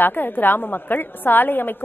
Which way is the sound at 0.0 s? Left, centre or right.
Left.